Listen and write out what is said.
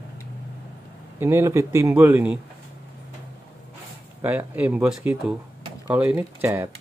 Ini lebih timbul ini, kayak emboss gitu. Kalau ini cat.